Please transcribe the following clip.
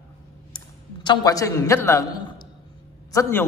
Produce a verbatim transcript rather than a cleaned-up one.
Trong quá trình, nhất là rất nhiều.